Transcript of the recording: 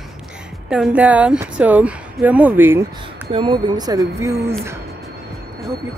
Down there. So we're moving. These are the views. I hope you